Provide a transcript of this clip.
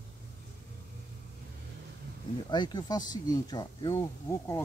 Entendeu? Aí que eu faço o seguinte, ó, eu vou colocar.